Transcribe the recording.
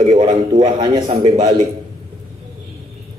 Orang tua hanya sampai baligh.